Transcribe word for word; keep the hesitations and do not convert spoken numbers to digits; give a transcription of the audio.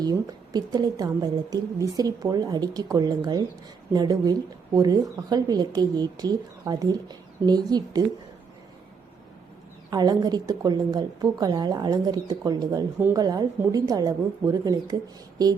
பித்தளை தாம்பலத்தில் விசிறி போல் அடுக்கிக் கொள்ளுங்கள். நடுவில் ஒரு அகல் விளக்கை ஏற்றி அதில் நெய்யிட்டு அலங்கரித்து கொள்ளுங்கள். பூக்களால் அலங்கரித்து கொள்ளுங்கள். உங்களால் முடிந்த அளவு முருகனுக்கு.